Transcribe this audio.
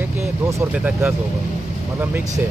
कि 200 रुपये तक गज़ होगा, मतलब मिक्स है।